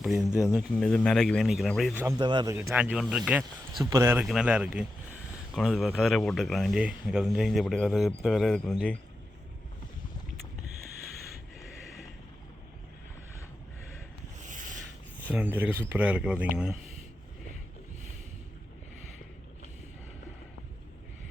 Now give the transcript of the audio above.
இப்படி வந்து வந்து இது மேலேக்கு வேணும் நிற்கிறேன். அப்படியே சந்தமாக இருக்குது, சாஞ்சி கொண்டு இருக்கேன். சூப்பராக இருக்குது, நல்லா இருக்குது. கொண்டு வந்து கதிரை போட்டுருக்குறாங்க. ஜி கதிரை இந்த இப்படி கதிரை கதிரை இருக்கிறோம் ஜி. சிறந்திருக்கு, சூப்பராக இருக்குது பார்த்தீங்கன்னா.